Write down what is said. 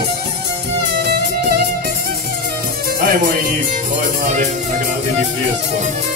Ajmo i njih, ove mlade, nagraditi pljeskom.